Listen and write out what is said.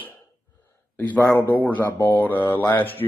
These vinyl doors I bought last year.